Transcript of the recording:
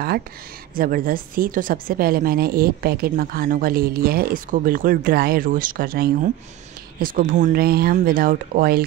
ज़बरदस्त थी। तो सबसे पहले मैंने एक पैकेट मखानों का ले लिया है, इसको बिल्कुल ड्राई रोस्ट कर रही हूँ। इसको भून रहे हैं हम विदाउट ऑयल।